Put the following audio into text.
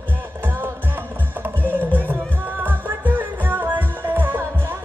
และรอกัน ที่ไม่สู่ขอขอเชิญรอวันแต่ง ความรัก